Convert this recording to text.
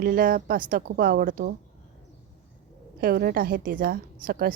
मुलीला पास्ता खूप आवडतो, फेवरेट आहे तिचा. सकाळी.